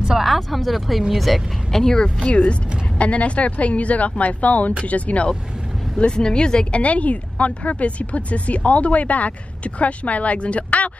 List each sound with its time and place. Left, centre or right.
0.1 s speech: centre
1.7 s speech: centre
2.2 s speech: left
5.9 s speech: left
6.7 s speech: left